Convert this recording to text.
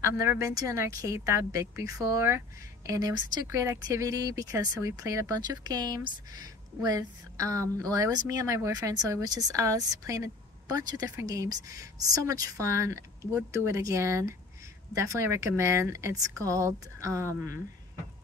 I've never been to an arcade that big before, and it was such a great activity because we played a bunch of games with, well, it was me and my boyfriend, so it was just us playing a bunch of different games. So much fun. Would do it again. Definitely recommend. It's called